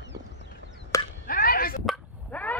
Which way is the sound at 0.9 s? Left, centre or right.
Left.